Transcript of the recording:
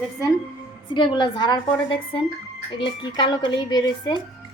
দেখছেন চিড়েগুলো ঝাড়ার পরে দেখছেন এগুলো কি কালো কালোই বেরোইছে।